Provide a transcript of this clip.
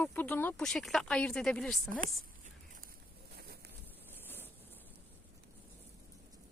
Budunu bu şekilde ayırt edebilirsiniz.